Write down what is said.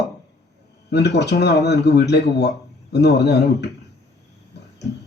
എന്നിട്ട് കുറച്ചും കൂടെ നടന്നാൽ നിനക്ക് വീട്ടിലേക്ക് പോവാം എന്ന് പറഞ്ഞ് അവനെ വിട്ടു.